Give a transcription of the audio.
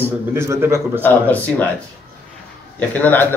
بالنسبة لده بياكل برسيم. برسيم عادي. لكن أنا عاد.